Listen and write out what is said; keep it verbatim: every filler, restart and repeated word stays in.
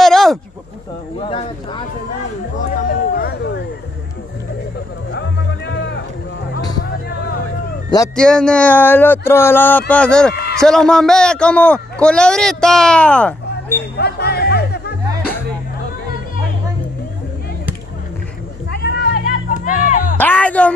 La tiene al otro lado para hacer. Se los mambea como culebrita. ¡Ay, Dios!